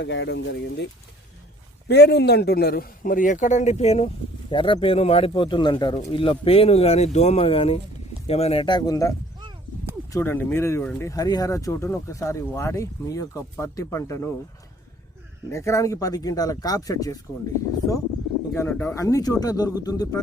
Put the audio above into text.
గాయడం జరిగింది. పేను ఉందంటున్నారు, మరి ఎక్కడండి పేను? ఎర్ర పేను మాడిపోతుంది అంటారు. ఇలా పేను కానీ దోమ కానీ ఏమైనా అటాక్ ఉందా చూడండి, మీరే చూడండి. హరిహర చోటును ఒకసారి వాడి మీ యొక్క పత్తి పంటను ఎకరానికి 10 క్వింటాల కాప్ సెట్ చేసుకోండి. సో ఇంకా అన్ని చోట్ల దొరుకుతుంది.